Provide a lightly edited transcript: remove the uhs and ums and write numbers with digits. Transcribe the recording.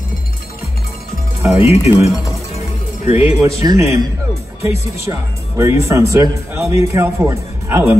How are you doing? Great. What's your name? Oh, Casey Deshawn. Where are you from, sir? Alameda, California. Alameda.